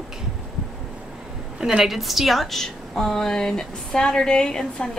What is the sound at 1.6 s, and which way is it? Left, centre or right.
A woman's voice, centre.